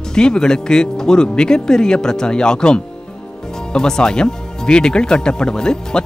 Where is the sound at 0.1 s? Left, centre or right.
Centre.